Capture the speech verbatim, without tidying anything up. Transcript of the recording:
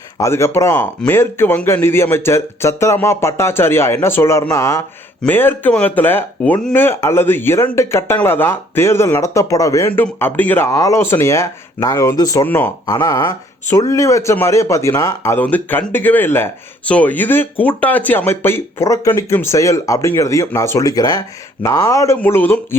அதுக்கப்புறம் மேற்கு வங்க நிதியமைச்சர் சத்திரமா பட்டாச்சாரியா என்ன சொல்றாருன்னா, மேற்கு வங்கத்தில் ஒன்று அல்லது இரண்டு கட்டங்களாக தான் தேர்தல் நடத்தப்பட வேண்டும் அப்படிங்கிற ஆலோசனையை நாங்கள் வந்து சொன்னோம். ஆனால் சொல்லி வச்ச மாதிரியே பார்த்தீங்கன்னா அதை வந்து கண்டுக்கவே இல்லை. ஸோ இது கூட்டாட்சி அமைப்பை புறக்கணிக்கும் செயல் அப்படிங்கிறதையும் நான் சொல்லிக்கிறேன். நாடு முழுவதும்.